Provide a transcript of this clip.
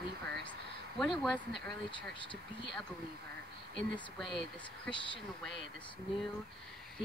Believers, what it was in the early church to be a believer in this way, this Christian way, this new